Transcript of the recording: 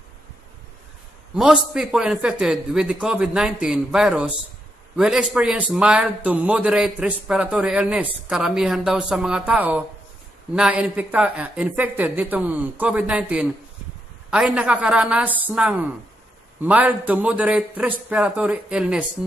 Most people infected with the COVID-19 virus will experience mild to moderate respiratory illness. Karamihan daw sa mga tao na infected nitong COVID-19 ay nakakaranas ng mild to moderate respiratory illness.